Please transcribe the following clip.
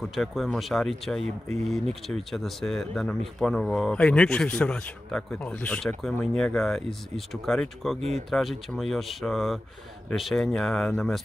Očekujemo Šarića i Nikčevića da nam ih ponovo A i Nikčević se vraća. Tako je, očekujemo i njega iz Čukaričkog i tražit ćemo još rešenja na mesto.